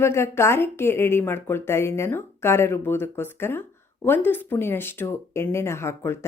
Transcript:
ಇವಾಗ ಖಾರಕ್ಕೆ ರೆಡಿ ಮಾಡ್ಕೊಳ್ತಾ ಇದ್ದೀನಿ ನಾನು. ಖಾರ ರುಬ್ಬೋದಕ್ಕೋಸ್ಕರ 1 ಸ್ಪೂನಿನಷ್ಟು ಎಣ್ಣೆನ ಹಾಕ್ಕೊಳ್ತಾ.